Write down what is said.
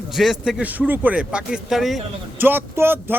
Dress থেকে শুরু করে পাকিস্তানি যত।